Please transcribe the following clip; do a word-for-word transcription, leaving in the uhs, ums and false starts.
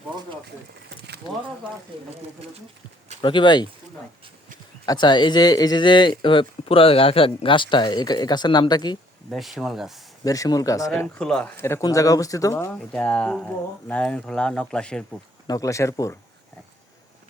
Rocky ভাই, আচ্ছা, এই যে এই যে যে পুরা গাছটা, এই গাছের নামটা কি? বেশিমল গাছ। বেরশিমুল গাছ। খোলা। এটা কোন জায়গায় অবস্থিত? এটা নারায়ণখোলা, নকলা, শেরপুর। নকলা, শেরপুর।